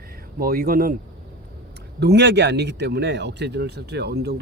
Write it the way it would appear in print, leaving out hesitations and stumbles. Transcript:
뭐 이거는 농약이 아니기 때문에 억제제를 쓸 때 어느 정도.